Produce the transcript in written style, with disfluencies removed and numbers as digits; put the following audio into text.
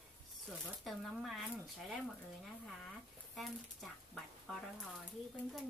ส่วนลดเติมน้ำมันใช้ได้หมดเลยนะคะ แต้มจากบัตรปตทที่เพื่อนๆ